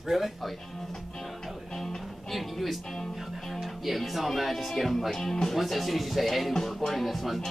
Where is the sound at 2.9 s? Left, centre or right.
Centre.